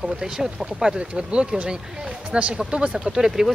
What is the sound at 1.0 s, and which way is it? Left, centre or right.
Speech, right.